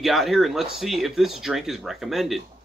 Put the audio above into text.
Got here, and let's see if this drink is recommended.